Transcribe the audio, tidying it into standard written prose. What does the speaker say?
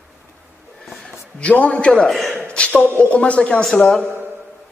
Jon ukalar, kitob o'qimas ekansizlar.